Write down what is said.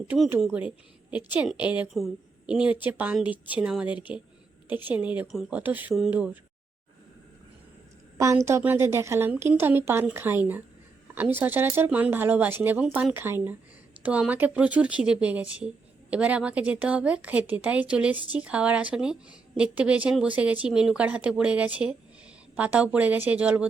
টুং টুং করে। দেখছেন? এই দেখুন, ইনি হচ্ছে পান দিচ্ছেন আমাদেরকে। দেখছেন? এই দেখুন কত সুন্দর পান। তো আপনাদের দেখালাম, কিন্তু আমি পান খাই না। আমি সচরাচর পান ভালোবাসি না এবং পান খাই না। তো আমাকে প্রচুর খিদে পেয়ে গেছে, এবারে আমাকে যেতে হবে খেতে, তাই চলে এসেছি খাওয়ার আসনে। দেখতে পেয়েছেন বসে গেছি, মেনু কার্ড হাতে পড়ে গেছে, পাতাও পড়ে গেছে, জল।